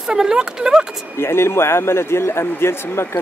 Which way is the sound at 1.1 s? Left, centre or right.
Left.